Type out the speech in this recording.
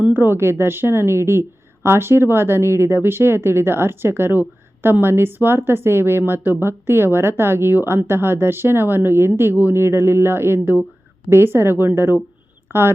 ಮುನ್ರೋಗೆ ದರ್ಶನ ನೀಡಿ ಆಶೀರ್ವಾದ ನೀಡಿದ ವಿಷಯ ತಿಳಿದ ಅರ್ಚಕರು ತಮ್ಮ ನಿಸ್ವಾರ್ಥ ಸೇವೆ ಮತ್ತು ಭಕ್ತಿಯ ಹೊರತಾಗಿಯೂ ಅಂತಹ ದರ್ಶನವನ್ನು ಎಂದಿಗೂ ನೀಡಲಿಲ್ಲ ಎಂದು ಬೇಸರಗೊಂಡರು. ಆ.